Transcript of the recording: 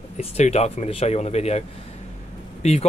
It's too dark for me to show you on the video. But you've got